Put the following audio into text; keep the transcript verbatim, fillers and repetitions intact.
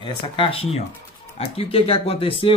Essa caixinha, ó. Aqui o que que aconteceu?